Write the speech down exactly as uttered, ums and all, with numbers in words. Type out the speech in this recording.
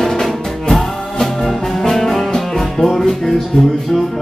Ah, porque estoy yo.